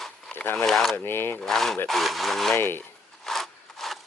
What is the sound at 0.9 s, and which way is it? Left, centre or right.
Speech, left.